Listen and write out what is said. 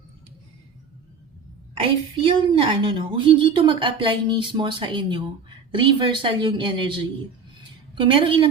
I feel na ano no, kung hindi to mag-apply mismo sa inyo, reversal yung energy. Kung merong ilang